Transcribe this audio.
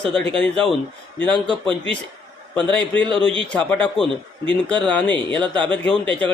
सदर ठिकाणी जाऊन दिनांक 15 एप्रिल रोजी छापा टाकून दिनकर राणे याला ताब्यात घेऊन त्याच्याकडे.